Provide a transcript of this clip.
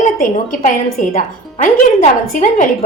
சேலத்தை நோக்கி பயணம் செய்தான். அங்கிருந்து அவன் சிவன்.